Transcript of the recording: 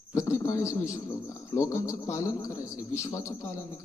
प्रतिपाळीस विश्वलोका, लोकांचं पालन करायचं, विश्वाचं पालन.